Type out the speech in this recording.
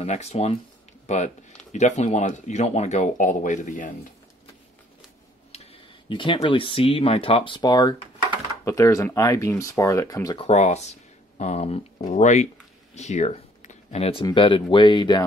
The next one, but you definitely want to, you don't want to go all the way to the end. You can't really see my top spar, but there's an I-beam spar that comes across right here, and it's embedded way down.